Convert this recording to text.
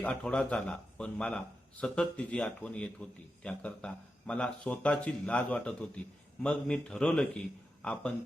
आठवडा झाला, पण मला सतत तिची आठवण येत होती. त्याकरता मला स्वतःची लाज वाटत होती. मग मी ठरवलं की आपण.